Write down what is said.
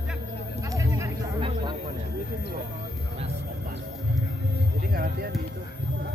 Jadi nggak latihan di itu.